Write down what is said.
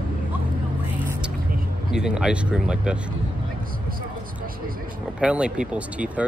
Eating ice cream like this. Apparently people's teeth hurt.